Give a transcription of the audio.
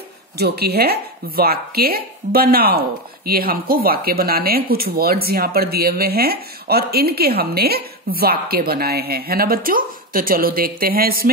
जो कि है वाक्य बनाओ। ये हमको वाक्य बनाने हैं। कुछ वर्ड्स यहाँ पर दिए हुए हैं और इनके हमने वाक्य बनाए हैं, है ना बच्चों? तो चलो देखते हैं इसमें।